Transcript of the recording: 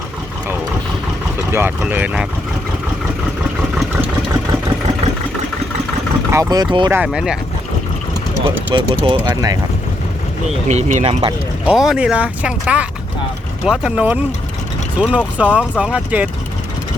โอ้สุดยอดไปเลยนะครับ เอาเบอร์โทรได้ไหมเนี่ย เบอร์โทรอันไหนครับ นี่ มีนำบัตร อ๋อ นี่ละช่างตะ ครับ หัวถนน 062 257